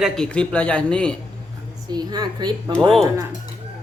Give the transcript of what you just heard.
ได้กี่คลิปแล้วยายนี่ สี่ห้าคลิปประมาณนั้นน่ะ